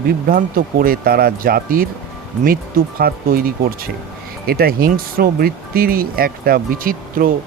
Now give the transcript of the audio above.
বিভ্রান্ত করে তারা জাতির মৃত্যু ফাঁদ তৈরি করছে। এটা হিংস্র বৃত্তিরই একটা বিচিত্র।